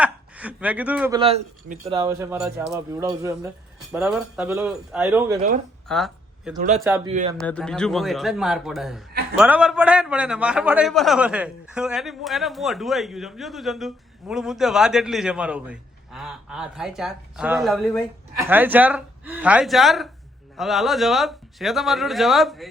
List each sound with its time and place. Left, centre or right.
0.0 s a sound: centre
1.2 s a man's voice: centre
5.9 s a sound: centre
6.6 s speech: right
6.8 s speech: centre
7.1 s speech: right
7.4 s a man's voice: centre